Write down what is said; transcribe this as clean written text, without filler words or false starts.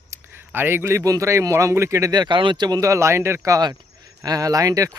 আর এইগুলি বন্ধুরা, এই মরামগুলি কেটে দেওয়ার কারণ হচ্ছে বন্ধুরা লাইনের কাঠ, হ্যাঁ লাইনটের।